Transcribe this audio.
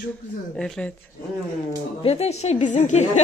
Çok güzel. Evet. Ve de şey bizimki.